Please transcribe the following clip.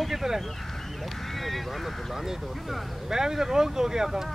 किधर है? रोजाना धुलाने तो होते हैं। मैं भी तो रोज धो के आता हूँ।